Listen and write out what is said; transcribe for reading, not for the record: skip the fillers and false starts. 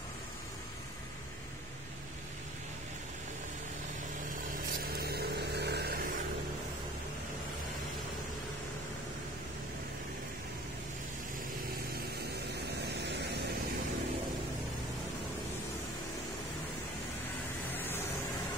(no speech)